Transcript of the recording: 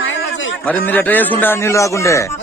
మరి మీరు ఎట్లా చేసుకుంటారు నీళ్ళు రాకుంటే?